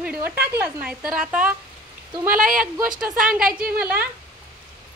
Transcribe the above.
Video टाकलाच नाही. तर आता तुम्हाला एक गोष्ट सांगायची मला.